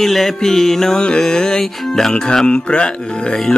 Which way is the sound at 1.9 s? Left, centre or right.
Centre.